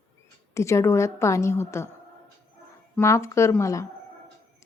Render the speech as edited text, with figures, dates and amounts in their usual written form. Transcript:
तिच्या डोळ्यात पाणी होतं. माफ कर मला.